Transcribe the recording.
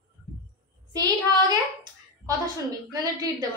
Seat হওয়া আগে কথা শুনবি, নাহলে ট্রিট দেবো।